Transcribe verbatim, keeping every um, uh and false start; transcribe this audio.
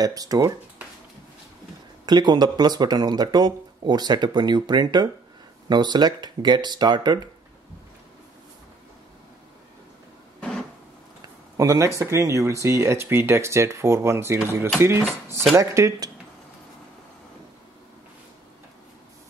App Store. Click on the plus button on the top or set up a new printer. Now select Get Started. On the next screen you will see H P DeskJet four one zero zero series. Select it.